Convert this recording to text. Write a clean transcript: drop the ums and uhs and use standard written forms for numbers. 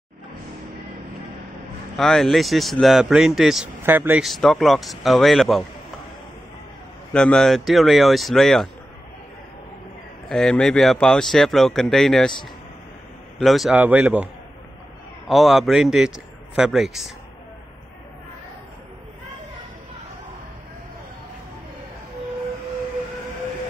Hi, this is the printed fabric stock lots available. The material is rayon, and maybe about several containers. Those are available. All are printed fabrics.